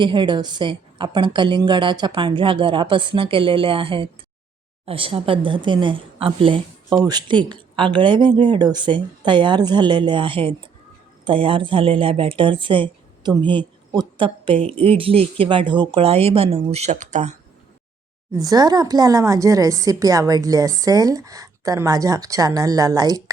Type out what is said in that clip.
हे डोसे आपण कलिंगडाच्या पांढऱ्या गरापासून केलेले आहेत. अशा पद्धतीने आपले पौष्टिक आगळेवेगळे डोसे तयार झालेले आहेत. तयार झालेल्या बॅटरचे तुम्ही उत्तप्पे, इडली किंवा ढोकळाही बनवू शकता. जर आपल्याला माझी रेसिपी आवडली असेल तर माझ्या चॅनलला लाईक.